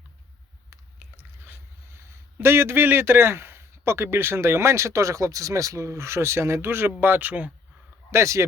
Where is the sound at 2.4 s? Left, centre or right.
Right.